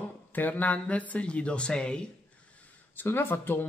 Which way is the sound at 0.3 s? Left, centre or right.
Left.